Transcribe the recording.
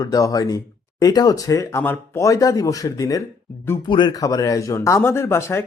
দেওয়া হয়নি। এটা হচ্ছে আমার পয়দা দিবসের দিনের দুপুরের খাবারের আয়োজন। আমাদের বাসায়।